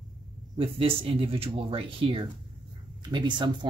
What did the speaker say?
with this individual right here. Maybe some form.